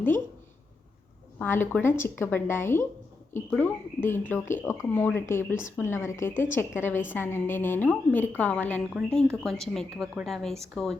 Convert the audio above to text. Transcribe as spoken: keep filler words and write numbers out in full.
పాలు కూడా చిక్కబడ్డాయి. ఇప్పుడు దీంట్లోకి ఒక మూడు టేబుల్ స్పూన్ల వరకు అయితే చక్కెర వేసానండి నేను. మీరు కావాలనుకుంటే ఇంకా కొంచెం ఎక్కువ కూడా వేసుకోవచ్చు.